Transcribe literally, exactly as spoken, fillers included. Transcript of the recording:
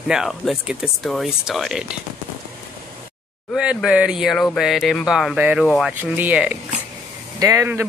Now, let's get the story started. Red bird, yellow bird, and brown bird were watching the eggs. Then the